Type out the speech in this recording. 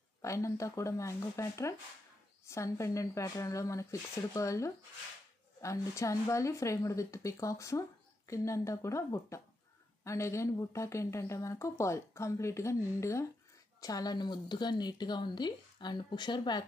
పైనంతా కూడా mango pattern, sun pendant ప్యాటర్న్లో మనకి fixed pearl and chandbali framed with peacocks, కిందంతా కూడా బుట్ట. అండ్ అగైన్ బుట్టాకి ఏంటంటే మనకు పర్ల్ కంప్లీట్గా నిండుగా చాలా ముద్దుగా నీట్గా ఉంది. And pusher back.